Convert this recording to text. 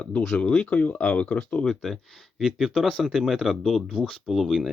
Дуже великою, а використовуйте від 1,5 см до 2,5.